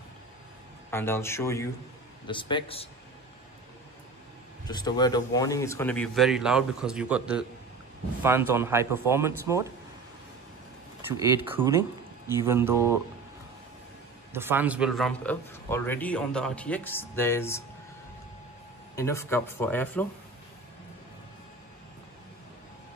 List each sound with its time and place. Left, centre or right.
0.8 s speech: centre
4.6 s a man's voice: centre
11.1 s speech: centre
14.3 s a man's voice: centre
18.9 s speech: centre